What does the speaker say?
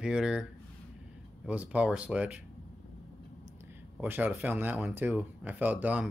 Computer. It was a power switch. I wish I would have filmed that one too. I felt dumb.